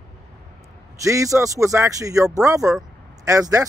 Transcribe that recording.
Jesus was actually your brother, as that